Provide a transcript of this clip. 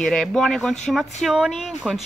Buone concimazioni,